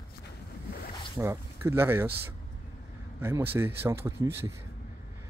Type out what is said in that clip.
Voilà, que de la réos. Ouais, moi, c'est entretenu, c'est.